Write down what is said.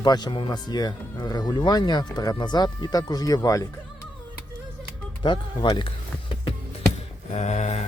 Бачимо, у нас є регулювання вперед-назад і також є валік. Так, валік.